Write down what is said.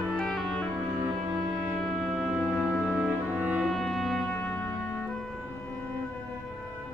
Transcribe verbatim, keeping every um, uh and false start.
(no speech)